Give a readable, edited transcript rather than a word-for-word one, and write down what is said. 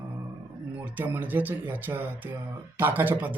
मूर्त्या म्हणजेच याच्या त्या टाकाच्या पद्धत.